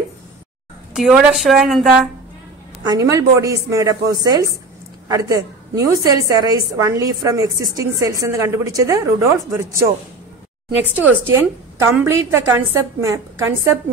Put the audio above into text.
Theodor Schwann എന്താ? Animal body is made up of cells. അടുത്ത് new cells arise only from existing cells എന്ന് കണ്ടുപിടിച്ചത് Rudolf Virchow. Next question, complete the concept map. Concept.